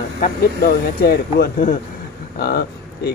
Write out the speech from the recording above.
Cắt đứt đôi cá trê được luôn. Đó. Thì.